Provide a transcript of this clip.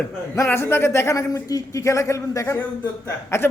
না, রাশেদ ভাইকে দেখান, আপনি কি কি খেলা খেলবেন দেখান। উদ্যোক্তা। আচ্ছা।